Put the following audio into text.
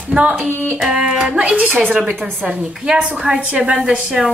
No i dzisiaj zrobię ten sernik. Ja, słuchajcie, będę się